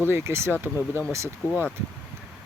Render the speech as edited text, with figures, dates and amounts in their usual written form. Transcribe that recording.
Коли яке свято ми будемо святкувати.